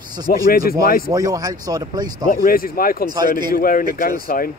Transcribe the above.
What raises my why you're outside a police station? What raises my concern is you wearing a gang sign.